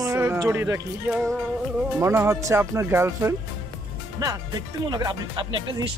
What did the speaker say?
জড়িয়ে রাখি। মনে হচ্ছে আপনার গার্লফ্রেন্ড। না, দেখতে মনে হয় আপনি একটা জিনিস।